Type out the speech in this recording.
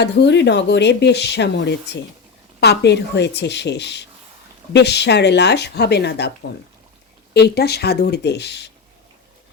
সাধুর নগরে বেশ্যা মরেছে, পাপের হয়েছে শেষ। বেশ্যার লাশ হবে না দাফন, এইটা সাধুর দেশ।